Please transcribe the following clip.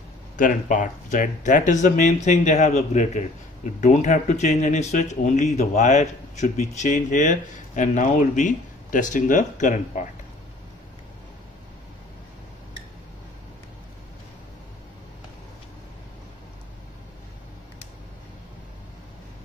Current part. That is the main thing they have upgraded. You don't have to change any switch, only the wire should be changed here, and now we'll be testing the current part.